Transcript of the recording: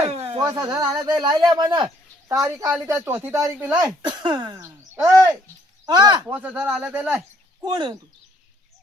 5000 આલે તે લાઈ લે મને. તારીખ આલી ત્યાં ચોથી તારીખ બી લાય. એ. હા. 5000 આલે તે લાય. કોણ હતું?